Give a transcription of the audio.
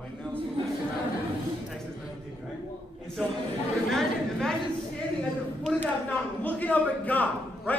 Right now, Exodus 19, right? And so imagine standing at the foot of that mountain, looking up at God, right?